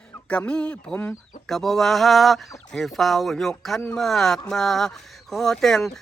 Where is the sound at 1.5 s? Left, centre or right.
Centre.